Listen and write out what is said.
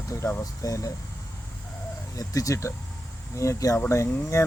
ഒരവസ്ഥയിൽ എത്തിച്ചിട്ട് നീയൊക്കെ അവിടെ എങ്ങനെ.